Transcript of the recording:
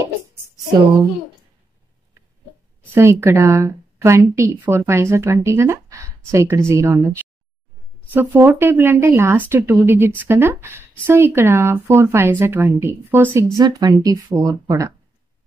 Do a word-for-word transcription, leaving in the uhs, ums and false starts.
So so ఇక్కడ twenty four five twenty కదా, so ఇక్కడ జీరో ఉండొచ్చు. So four table అంటే last two digits కదా, సో ఇక్కడ four five twenty, four six twenty four కూడా.